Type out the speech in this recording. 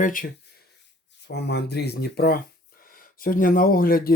Речі, з вами Андрій з Дніпра. Сьогодні на огляді.